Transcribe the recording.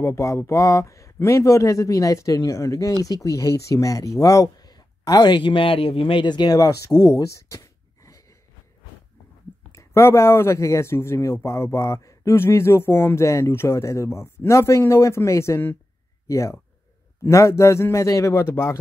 Blah, blah, blah, blah. The main villain has to be nice to the new underground. He secretly hates humanity. Well, I would hate humanity if you made this game about schools. Final battles like against Super blah, blah, blah. New visual forms and new trailer at the end of the month. Nothing, no information. Yeah. No, doesn't mention anything about the box.